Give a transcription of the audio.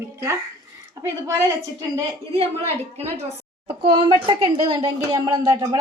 അപ്പോൾ ഇതുപോലെ വെച്ചിട്ടുണ്ട്. ഇത് നമ്മൾ അടിക്കണ ഡ്രസ്സ്. ഇപ്പോൾ കോമ്പട്ടൊക്കെ ഉണ്ടെന്നുണ്ടെങ്കിൽ നമ്മൾ എന്താ ഇവിടെ.